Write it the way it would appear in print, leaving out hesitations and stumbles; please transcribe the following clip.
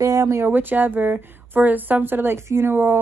Family or whichever for some sort of like funeral.